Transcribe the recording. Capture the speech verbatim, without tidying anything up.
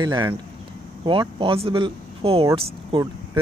Island. What possible force could